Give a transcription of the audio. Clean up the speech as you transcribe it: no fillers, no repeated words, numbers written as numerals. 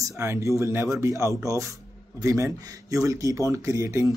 And you will never be out of women. You will keep on creating.